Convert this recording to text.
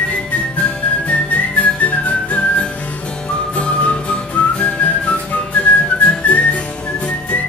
(no speech)